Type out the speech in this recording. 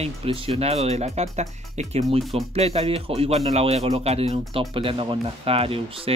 Impresionado de la carta es que es muy completa, viejo. Igual no la voy a colocar en un top peleando con Nazario,